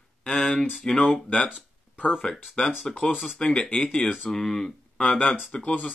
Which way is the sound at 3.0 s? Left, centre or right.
Left.